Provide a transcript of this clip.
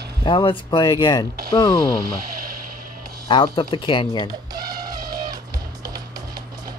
Now let's play again. Boom! Out of the canyon.